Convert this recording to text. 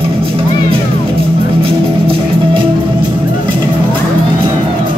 (no speech)